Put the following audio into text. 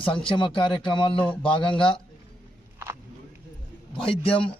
సంక్షేమ కార్యక్రమాల్లో భాగంగా వైద్యం.